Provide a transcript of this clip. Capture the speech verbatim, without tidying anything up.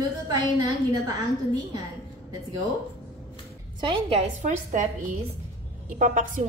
Luto tayo ng ginataang tulingan. Let's go! So, ayan guys, first step is ipapaksiw.